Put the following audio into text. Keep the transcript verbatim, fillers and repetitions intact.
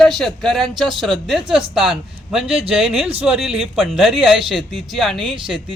शेतकऱ्यांच्या श्रद्धेचं स्थान म्हणजे जैन हिल्सवरील ही पंढरी आहे शेतीची आणि शेती.